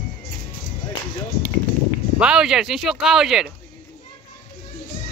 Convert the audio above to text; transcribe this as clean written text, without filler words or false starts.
Vai, Rogério, se encher o carro, Rogério.